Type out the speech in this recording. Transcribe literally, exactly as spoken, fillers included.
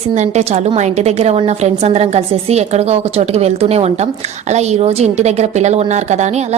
అంటే చాలు మా ఇంటి దగ్గర ఉన్న ఫ్రెండ్స్ అందరం కలిసేసి ఎక్కడికో ఒక చోటుకి వెళ్తూనే ఉంటాం. అలా ఈ రోజు ఇంటి దగ్గర పిల్లలు ఉన్నారు కదా అని అలా.